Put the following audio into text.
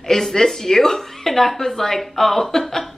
Is this you? And I was like, oh.